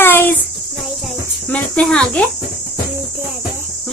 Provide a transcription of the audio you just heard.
Guys, मिलते हैं आगे।